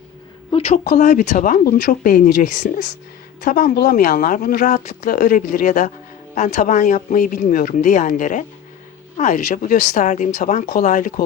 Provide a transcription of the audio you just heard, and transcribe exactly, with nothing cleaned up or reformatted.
Bu çok kolay bir taban. Bunu çok beğeneceksiniz. Taban bulamayanlar bunu rahatlıkla örebilir ya da ben taban yapmayı bilmiyorum diyenlere ayrıca bu gösterdiğim taban kolaylık